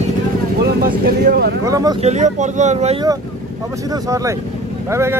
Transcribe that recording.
Columbus खेलियो, Columbus खेलियो, पर्दा रुवाइयो। अब सिधै सरलाई बाई बाई।